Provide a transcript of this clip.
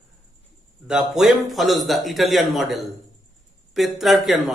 The poem follows the Italian model, Petrarchan.